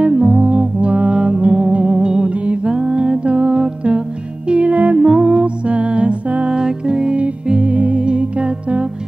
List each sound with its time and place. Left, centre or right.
0.1 s music: centre
0.4 s music: right
2.3 s mantra: right
4.5 s music: right
5.0 s music: centre
5.3 s music: right
6.5 s music: right
7.7 s music: right